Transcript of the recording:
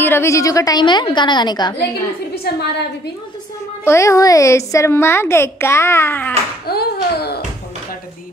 रवि जीजू का टाइम है गाना गाने का, लेकिन फिर भी शर्मा रहा है अभी भी। ओए होए शर्मा गए का। ओहो।